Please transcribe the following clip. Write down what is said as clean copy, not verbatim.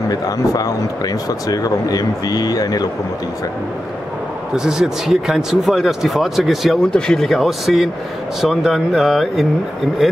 Mit Anfahr- und Bremsverzögerung eben wie eine Lokomotive. Das ist jetzt hier kein Zufall, dass die Fahrzeuge sehr unterschiedlich aussehen, sondern im